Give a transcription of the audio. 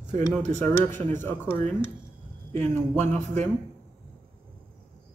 So you notice a reaction is occurring in one of them.